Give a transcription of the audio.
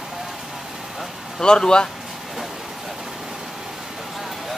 Telur 2.